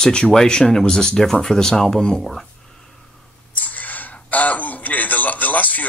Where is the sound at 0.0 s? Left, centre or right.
Centre.